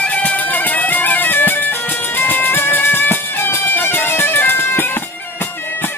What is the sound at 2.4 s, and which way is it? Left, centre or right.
Music, left.